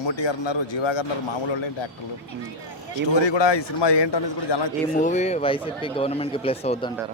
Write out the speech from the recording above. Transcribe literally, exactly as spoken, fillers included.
మమ్ముట్టి గారు ఉన్నారు, జీవా గారు ఉన్నారు, మామూలు వాళ్ళు ఏంటి యాక్టర్లు. స్టోరీ కూడా ఈ సినిమా ఏంటనేది కూడా జనానికి ఈ మూవీ వైసీపీ గవర్నమెంట్కి ప్లస్ అవుద్ది అంటారా?